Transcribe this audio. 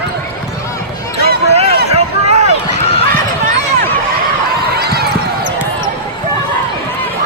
Help her out! Help her out!